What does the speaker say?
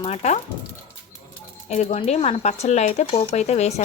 ఇదిగోండి, మన పచ్చళ్ళు అయితే పోపు అయితే వేసే.